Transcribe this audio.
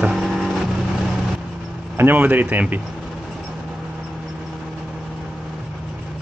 Andiamo a vedere i tempi.